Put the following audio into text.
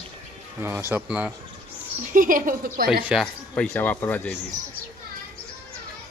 અને સપના પૈસા પૈસા વાપરવા જઈ રહી.